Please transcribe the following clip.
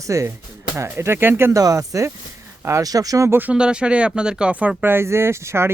আছে। হ্যাঁ, এটা can can দেওয়া আছে। আর সবসময় বসুন্ধরা শাড়ি আপনাদেরকে অফার প্রাইজে শাড়ি।